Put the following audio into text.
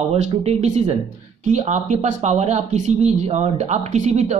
Powers to take decision, कि आपके पास power है, आप किसी भी।